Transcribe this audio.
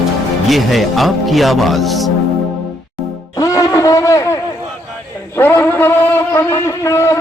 ये है आपकी आवाज। झूठ बोले, शर्म करो कमिश्नर।